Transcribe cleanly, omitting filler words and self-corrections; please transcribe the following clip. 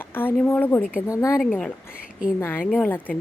അനുമോൾ കുടിക്കുന്ന നാരങ്ങ വെള്ളം. ഈ നാരങ്ങ വെള്ളത്തിന്റെ.